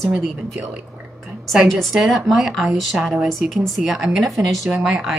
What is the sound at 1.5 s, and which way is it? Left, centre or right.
Speech, centre.